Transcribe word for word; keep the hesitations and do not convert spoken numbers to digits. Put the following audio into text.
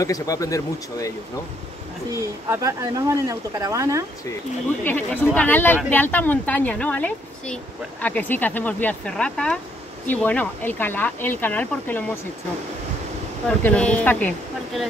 Que se puede aprender mucho de ellos, ¿no? Sí, además van en autocaravana. Sí. Es un canal de alta montaña, ¿no, Ale? Sí. A que sí, que hacemos vías ferratas. Y bueno, el, cala, el canal, ¿por qué lo hemos hecho? Porque, porque nos gusta qué. Porque los